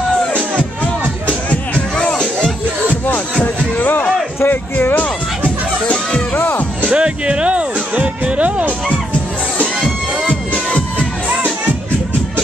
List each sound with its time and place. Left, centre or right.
1.2 s music: left
3.7 s a sound: left
4.5 s music: left
6.4 s music: left
6.9 s music: right
11.0 s music: right